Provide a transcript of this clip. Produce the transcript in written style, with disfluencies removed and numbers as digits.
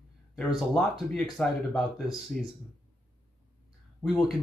There is a lot to be excited about this season. We will